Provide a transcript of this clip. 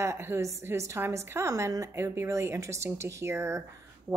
Whose time has come, and it would be really interesting to hear